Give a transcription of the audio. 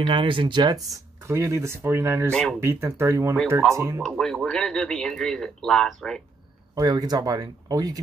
49ers and Jets. Clearly, the 49ers beat them 31-13. Wait, we're going to do the injuries last, right? Oh, yeah, we can talk about it. Oh, you can.